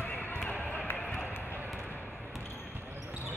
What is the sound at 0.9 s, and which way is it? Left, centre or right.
Run, left.